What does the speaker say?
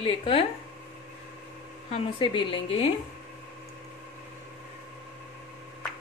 लेकर हम उसे बेल लेंगे।